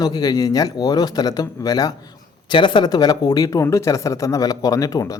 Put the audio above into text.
നോക്കിക്കഴിഞ്ഞ് കഴിഞ്ഞാൽ ഓരോ സ്ഥലത്തും വില, ചില സ്ഥലത്ത് വില കൂടിയിട്ടുമുണ്ട്, ചില സ്ഥലത്തെന്നാൽ വില കുറഞ്ഞിട്ടുമുണ്ട്.